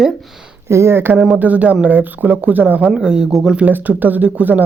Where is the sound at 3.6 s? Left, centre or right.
Right.